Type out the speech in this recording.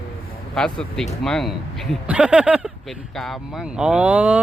พลาสติกมั่ง เป็นกามมั่ง อ๋อ